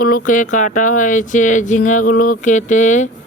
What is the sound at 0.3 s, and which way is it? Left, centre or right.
Speech, left.